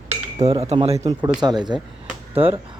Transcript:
तर आता मला इथून पुढं चालायचं आहे. तर.